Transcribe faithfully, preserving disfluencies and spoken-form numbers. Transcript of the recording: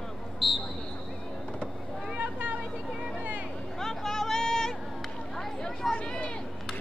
Here we go, Chloe, take care of it. Come on, Chloe! All right, Jordan.